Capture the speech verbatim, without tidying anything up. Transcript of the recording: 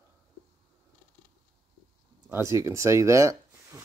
As you can see there.